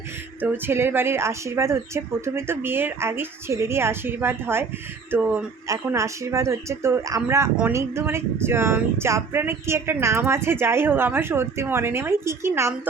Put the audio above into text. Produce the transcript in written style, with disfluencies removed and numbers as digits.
তো ছেলের বাড়ির আশীর্বাদ হচ্ছে। প্রথমে তো বিয়ের আগে ছেলেরই আশীর্বাদ হয়, তো এখন আশীর্বাদ হচ্ছে। তো আমরা অনেক দূর মানে চাপড়া না কি একটা নাম আছে, যাই হোক আমার সত্যি মনে নেই, মানে কী কী নাম তো।